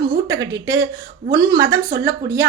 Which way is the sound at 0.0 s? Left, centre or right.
Centre.